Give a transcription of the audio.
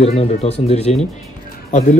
വരുന്നുണ്ട് കേട്ടോ സുന്ദരി ചെയിൻ. അതിൽ.